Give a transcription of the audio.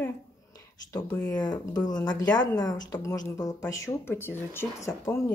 Чтобы было наглядно, чтобы можно было пощупать, изучить, запомнить.